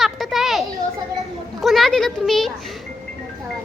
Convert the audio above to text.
आपटत आहे? कोणा दिलं तुम्ही?